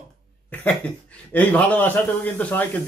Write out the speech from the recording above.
এই ভালোবাসাটুকু কিন্তু সবাইকে।